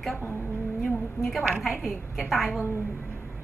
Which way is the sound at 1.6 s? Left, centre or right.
Centre.